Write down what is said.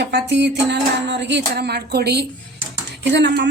ಚಪಾತಿ ತಿನ್ನಲ್ಲ ಅನ್ನೋರಿಗೆ ಈ ಥರ ಮಾಡಿಕೊಡಿ. ಇದು ನಮ್ಮ.